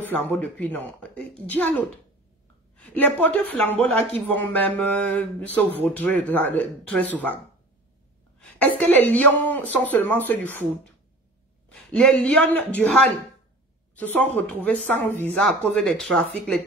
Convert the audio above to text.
Flambeaux depuis, non. Dis à l'autre. Les porte-flambeaux là qui vont même se vautrer très souvent. Est-ce que les lions sont seulement ceux du foot? Les lionnes du Han se sont retrouvés sans visa à cause des trafics, les